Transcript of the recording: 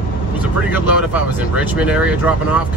It was a pretty good load if I was in Richmond area dropping off.